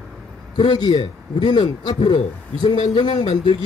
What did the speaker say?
그러기에 우리는 앞으로 이승만 영웅 만들기.